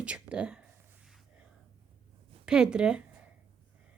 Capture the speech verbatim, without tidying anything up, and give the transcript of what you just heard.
Çıktı. Pedri.